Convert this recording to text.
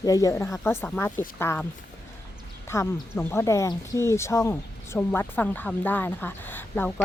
เยอะๆนะคะ ก็สามารถติดตาม ธรรมหลวงพ่อแดงที่ช่องชมวัดฟังธรรมได้นะคะ เราก็